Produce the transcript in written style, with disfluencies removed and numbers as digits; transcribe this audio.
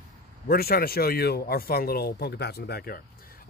We're just trying to show you our fun little pumpkin patch in the backyard.